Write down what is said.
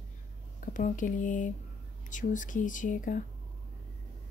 कपड़ों के लिए चूज़ कीजिएगा।